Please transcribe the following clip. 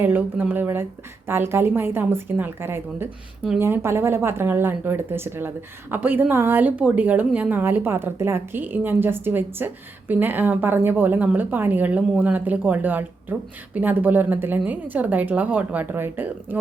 ഉള്ളൂ. ഇപ്പം നമ്മളിവിടെ താൽക്കാലികമായി താമസിക്കുന്ന ആൾക്കാരായതുകൊണ്ട് ഞാൻ പല പല പാത്രങ്ങളിലാണ് കേട്ടോ എടുത്ത് വെച്ചിട്ടുള്ളത്. അപ്പോൾ ഇത് 4 പൊടികളും ഞാൻ 4 പാത്രത്തിലാക്കി ഞാൻ ജസ്റ്റ് വെച്ച്, പിന്നെ പറഞ്ഞ പോലെ നമ്മൾ പാനികളിൽ 3 എണ്ണത്തിൽ കോൾഡ് വാട്ടറും പിന്നെ അതുപോലെ ഒരെണ്ണത്തിൽ തന്നെ ചെറുതായിട്ടുള്ള ഹോട്ട് വാട്ടറുമായിട്ട്.